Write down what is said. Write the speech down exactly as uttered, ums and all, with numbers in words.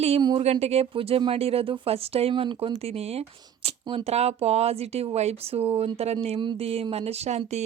ಇಲ್ಲಿ ಮೂರು ಗಂಟೆಗೆ ಪೂಜೆ ಮಾಡಿರೋದು ಫಸ್ಟ್ ಟೈಮ್ ಅನ್ಕೊತೀನಿ. ಒಂಥರ ಪಾಸಿಟಿವ್ ವೈಬ್ಸು, ಒಂಥರ ನೆಮ್ಮದಿ, ಮನಃಶಾಂತಿ.